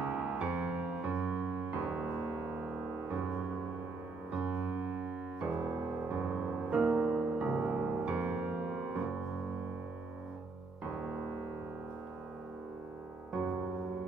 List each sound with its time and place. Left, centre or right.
0.0 s music: right
4.4 s piano: right
6.9 s music: centre
10.9 s keyboard: right